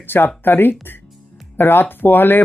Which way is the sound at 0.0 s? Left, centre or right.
Left.